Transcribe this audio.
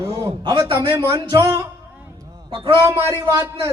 હવે તમે મન છો, પકડો મારી વાતને.